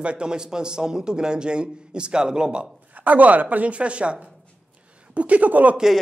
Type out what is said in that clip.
Vai ter uma expansão muito grande em escala global. Agora, para a gente fechar, por que que eu coloquei